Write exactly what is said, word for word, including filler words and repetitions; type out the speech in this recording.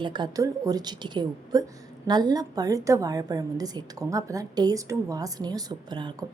ஏலக்காய் தூள், ஒரு சிட்டிகை உப்பு, நல்லா பழுத்த வாழைப்பழம் வந்து சேர்த்துக்கோங்க. அப்போ தான் டேஸ்ட்டும் வாசனையும் சூப்பராக இருக்கும்.